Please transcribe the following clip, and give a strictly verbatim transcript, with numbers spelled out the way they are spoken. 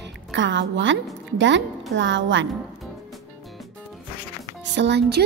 Kawan dan lawan. Selanjutnya,